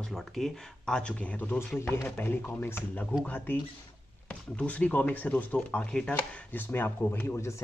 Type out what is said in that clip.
लौट के आ चुके हैं। तो दोस्तों ये है पहली कॉमिक्स लघुघाती। दूसरी कॉमिक्स है दोस्तों आखेटक, जिसमें आपको वही उर्जित।